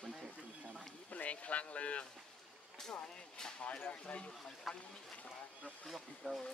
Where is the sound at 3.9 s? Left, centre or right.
Left.